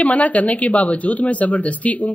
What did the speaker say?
मना करने के बावजूद मैं जबरदस्ती।